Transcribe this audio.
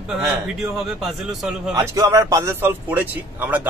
Video হবে, পাজলও solve হবে। আজকেও আমরা পাজল সলভ করেছি, আমরা।